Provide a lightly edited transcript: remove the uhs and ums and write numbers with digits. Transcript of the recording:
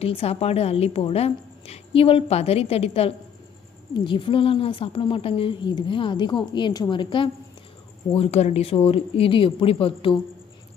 சாப்பாடு அள்ளி போட இவள் பதறி தடித்தாள். இவ்வளோலாம் நான் சாப்பிட மாட்டேங்க, இதுவே அதிகம் என்று மறுக்க, ஒரு கரண்டி சோறு இது எப்படி பத்தும்?